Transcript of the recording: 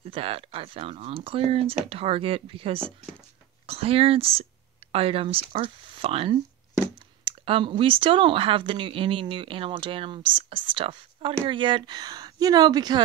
That I found on clearance at Target because clearance items are fun. We still don't have any new Animal Jannams stuff out here yet, you know, because